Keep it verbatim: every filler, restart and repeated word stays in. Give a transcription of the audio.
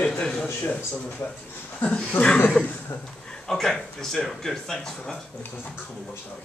Your shirt's so reflective. Okay, it's zero. Good, thanks for that. Colour washed out.